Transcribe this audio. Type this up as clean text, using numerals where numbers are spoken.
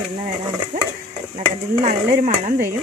വരുന്ന വരെ നമുക്ക് ഉണ്ടാക്കാം. ഇതിന് നല്ലൊരു മണം വരും.